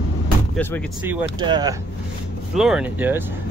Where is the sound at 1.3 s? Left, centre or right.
Centre.